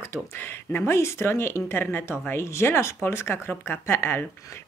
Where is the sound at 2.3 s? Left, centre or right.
Left.